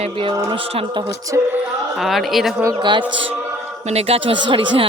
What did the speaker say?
বিয়ে অনুষ্ঠানটা হচ্ছে। আর এই দেখো গাছ, মানে গাছ সরি।